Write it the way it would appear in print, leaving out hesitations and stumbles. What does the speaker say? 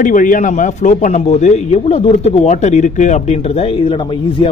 வழியாக நம்ம ஃப்ளோ பண்ணும்போது எவ்வளோ தூரத்துக்கு வாட்டர் இருக்குது அப்படின்றத இதில் நம்ம ஈஸியாக